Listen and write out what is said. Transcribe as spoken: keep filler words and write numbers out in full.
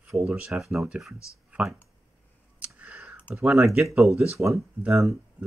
Folders have no difference. Fine. But when I git pull this one, then